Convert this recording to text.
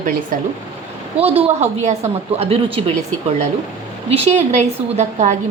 ಬೆಳೆಸಲು, ಓದುವ ಹವ್ಯಾಸ ಮತ್ತು ಅಭಿರುಚಿ ಬೆಳೆಸಿಕೊಳ್ಳಲು, ವಿಷಯ ಗ್ರಹಿಸುವುದಕ್ಕಾಗಿ.